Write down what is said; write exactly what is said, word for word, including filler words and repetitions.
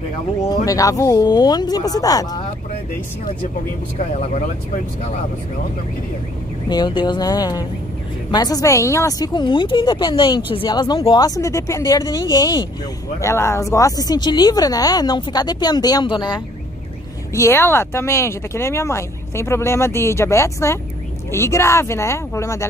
Pegava o ônibus. Pegava o ônibus e ia pra cidade. Lá pra... Daí sim ela dizia pra alguém buscar ela. Agora ela disse pra ir buscar lá, mas senão ela não queria. Meu Deus, né? Mas essas velhinhas, elas ficam muito independentes e elas não gostam de depender de ninguém. Elas gostam de se sentir livre, né? Não ficar dependendo, né? E ela também, gente, aqui nem a minha mãe. Tem problema de diabetes, né? E grave, né? O problema dela.